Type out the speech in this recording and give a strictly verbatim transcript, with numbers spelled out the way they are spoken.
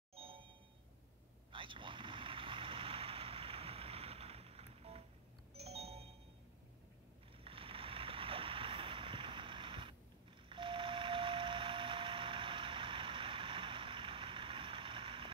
Nice one.